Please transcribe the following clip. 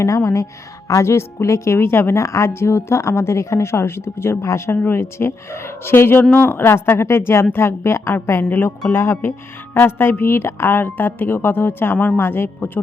না, মানে আজও স্কুলে কেউই যাবে না। আজ যেহেতু আমাদের এখানে সরস্বতী পুজোর ভাসান রয়েছে, সেই জন্য রাস্তাঘাটে জ্যাম থাকবে আর প্যান্ডেলও খোলা হবে, রাস্তায় ভিড়। আর তার থেকেও কথা হচ্ছে আমার মাজায় প্রচণ্ড।